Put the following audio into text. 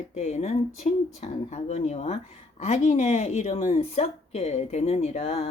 때에는 칭찬하거니와 악인의 이름은 썩게 되느니라.